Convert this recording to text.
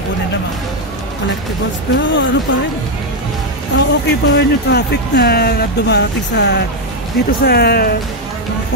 Kunin na mga collectibles. Pero ano pa rin, okay pa rin yung traffic na dumarating dito sa.